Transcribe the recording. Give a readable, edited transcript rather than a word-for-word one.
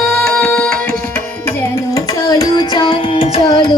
যেন চলু চঞ্চল।